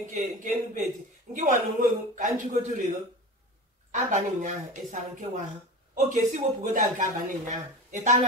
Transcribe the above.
Nke enu bed nke nwa na onwe m ka njugodurilo abalị ụnyaahụ ịsara nke nwa ahụ oke si wepụgoda nke abalị ụnyaahụ ịta.